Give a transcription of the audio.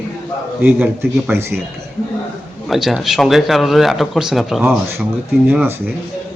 এই গাড়ি থেকে পাইছি আর কি। আচ্ছা, সঙ্গে কারোর আটক করছেন আপনারা? হ্যাঁ, সঙ্গে তিনজন আছে।